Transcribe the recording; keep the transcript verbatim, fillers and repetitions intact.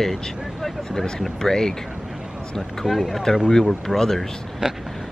Said it was gonna break. It's not cool. I thought we were brothers.